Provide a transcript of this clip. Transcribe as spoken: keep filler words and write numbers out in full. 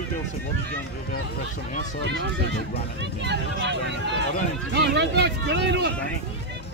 Girl said, what are you going to do about the refs on our side? And she said, we'll run it again. I don't think No, right back, get into it. Run it.